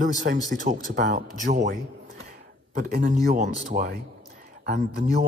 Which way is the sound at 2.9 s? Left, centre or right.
Right.